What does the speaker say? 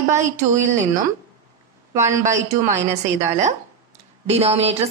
By ടുയിൽ നിന്നും 1 by 2 minus ചെയ്താൽ denominator.